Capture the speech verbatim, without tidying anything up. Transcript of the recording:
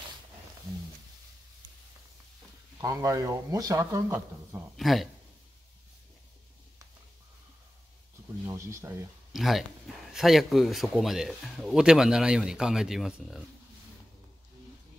うん、考えよう。もしあかんかったらさ、はい。作り直ししたらええやん。はい。最悪そこまでお手間にならんように考えていますので。